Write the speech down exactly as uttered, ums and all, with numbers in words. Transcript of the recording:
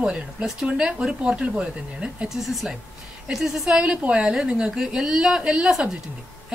പോലെയാണ്, പ്ലസ് ടുവിന്റെ ഒരു പോർട്ടൽ പോലെ തന്നെയാണ് H S S live. H S S ലൈവിൽ പോയാൽ നിങ്ങൾക്ക് എല്ലാ എല്ലാ സബ്ജക്റ്റിന്റെയും.